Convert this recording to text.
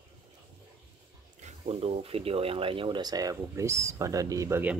Untuk video yang lainnya udah saya publish pada di bagian.